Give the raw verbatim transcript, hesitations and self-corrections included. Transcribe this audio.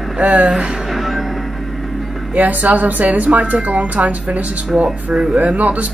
Uh, yeah, so as I'm saying, this might take a long time to finish this walkthrough. Um, not just